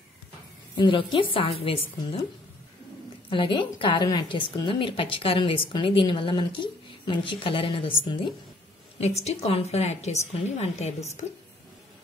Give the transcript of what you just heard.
ఇందులోకి సాల్ట్ వేసుకుందాం. అలాగే కారం యాడ్ చేసుకుందాం. మీరు పచ్చికారం వేసుకోండి, దీనివల్ల మనకి మంచి కలర్ అనేది వస్తుంది. Next cornflour add చేసుకోండి 1 టేబుల్ స్పూన్.